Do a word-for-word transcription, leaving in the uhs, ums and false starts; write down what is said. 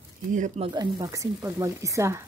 Hirap mag-unboxing pag mag-isa.